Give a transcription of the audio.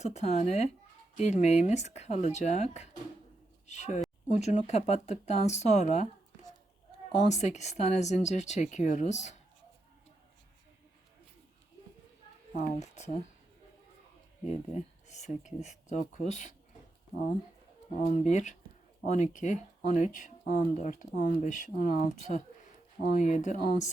Tane ilmeğimiz kalacak. Şöyle ucunu kapattıktan sonra 18 tane zincir çekiyoruz. 6 7 8 9 10 11 12 13 14 15 16 17 18.